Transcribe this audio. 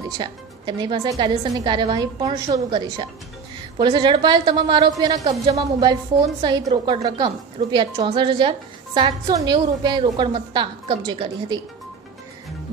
છે. તેમની પાસે કાયદેસરની કાર્યવાહી પણ શરૂ કરી છે. પોલીસે ઝડપાયેલ તમામ આરોપીઓના કબજામાં મોબાઈલ ફોન સહિત રોકડ રકમ રૂપિયા 64,790 રૂપિયાની રોકડ મત્તા કબજે કરી હતી.